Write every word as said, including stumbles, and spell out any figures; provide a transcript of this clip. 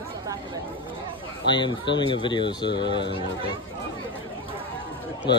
I am filming a video, so uh, okay. Look.